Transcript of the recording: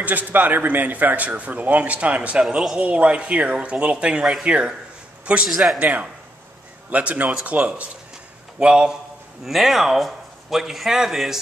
Just about every manufacturer for the longest time has had a little hole right here with a little thing right here, pushes that down, lets it know it's closed. Well, now what you have is